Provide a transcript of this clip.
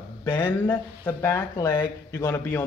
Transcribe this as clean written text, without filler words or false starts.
Bend the back leg. You're going to be on